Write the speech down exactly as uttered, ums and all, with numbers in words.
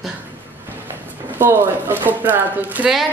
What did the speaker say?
Poi ho comprato tre.